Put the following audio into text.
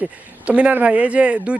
তো মিনার ভাই, এই যে দুই